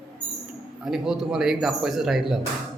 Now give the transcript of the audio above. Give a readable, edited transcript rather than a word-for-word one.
आणि हो, तुम्हाला एक दाखवायचं राहिलं.